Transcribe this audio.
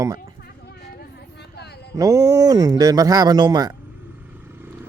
มอ่ะ นู่นเดินพระธาตุพนมอ่ะ